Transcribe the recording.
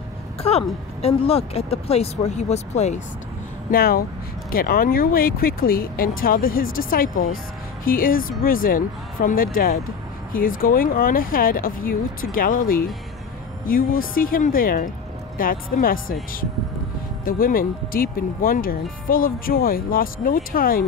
Come and look at the place where he was placed. Now, get on your way quickly and tell his disciples, he is risen from the dead. He is going on ahead of you to Galilee. You will see him there. That's the message. The women, deep in wonder and full of joy, lost no time.